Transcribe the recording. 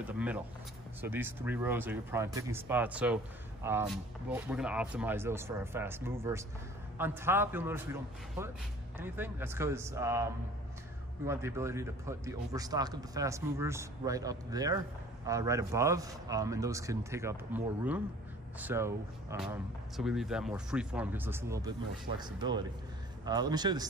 The middle. So these three rows are your prime picking spots. So we're gonna optimize those for our fast movers. On top, you'll notice we don't put anything. That's because we want the ability to put the overstock of the fast movers right up there, right above, and those can take up more room. So we leave that more free form, gives us a little bit more flexibility. Let me show you the